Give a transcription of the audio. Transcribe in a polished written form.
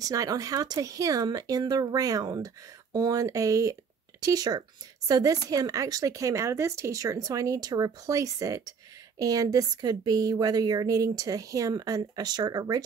Tonight on how to hem in the round on a t-shirt. So this hem actually came out of this t-shirt, and so I need to replace it. And this could be whether you're needing to hem a shirt originally.